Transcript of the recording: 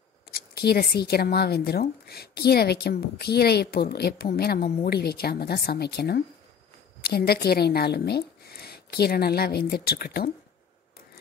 கீரை சீக்கிரமாக வெந்துடும். கீரையை எப்பவுமே நம்ம மூடி வைக்காம தான் சமைக்கணும். எந்த கீரைனாலுமே கீரை நல்லா வெந்துட்டுருக்கட்டும்.